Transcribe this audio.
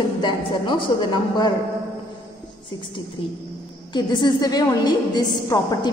The answer, no? So the number 63. Okay, this is the way only this property.